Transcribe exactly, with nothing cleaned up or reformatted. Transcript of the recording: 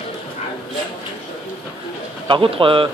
Par contre, euh,